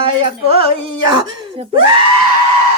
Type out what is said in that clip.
అక్కో అయ్యా.